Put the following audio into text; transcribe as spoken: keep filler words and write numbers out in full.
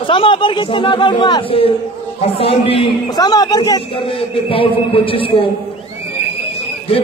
उसामा ऊपर के नॉकआउट मार। हसान भी उसामा ऊपर के कर रहे हैं अपने पावरफुल पंचेस को।